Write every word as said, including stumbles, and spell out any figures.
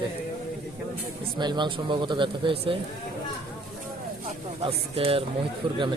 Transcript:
ইসমাইল মাল সম্ভবত ব্যথা পেয়েছে। আজকের মহিতপুর গ্রামের।